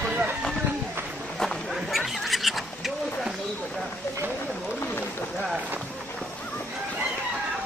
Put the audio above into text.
これは急に自動車に乗るとか、乗りとか。